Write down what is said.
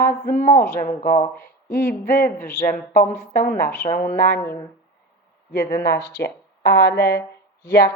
Zmożę go i wywrzę pomstę naszą na nim. 11. Ale